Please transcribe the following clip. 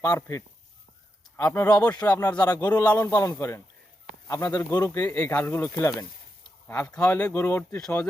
Perfect. আপনারা অবশ্যই আপনার যারা গরু লালন পালন করেন, আপনাদের গরুকে এই ঘাসগুলো খিলাবেন। ঘাস খাওয়ালে গরু অতি সহজে।